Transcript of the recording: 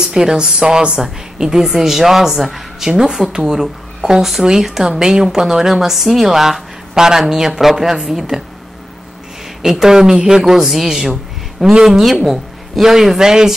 Esperançosa e desejosa de, no futuro, construir também um panorama similar para a minha própria vida. Então eu me regozijo, me animo e, ao invés